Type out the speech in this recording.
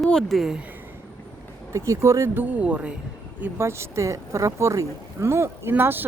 Води, такі коридори, і бачите, прапори. Ну, і наш.